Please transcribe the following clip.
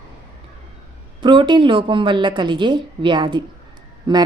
Protein లోపం వల్ల కలిగే వ్యాధి.